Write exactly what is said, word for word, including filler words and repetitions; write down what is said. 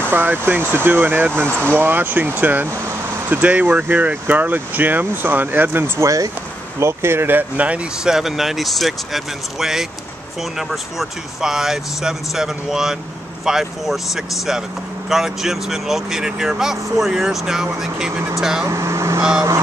Five things to do in Edmonds, Washington. Today we're here at Garlic Jim's on Edmonds Way, located at ninety-seven ninety-six Edmonds Way. Phone number is four two five, seven seven one, five four six seven. Garlic Jim's been located here about four years now when they came into town. Uh,